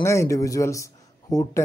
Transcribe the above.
Individuals who